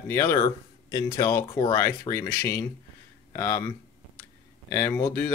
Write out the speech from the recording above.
In the other Intel Core i3 machine. And we'll do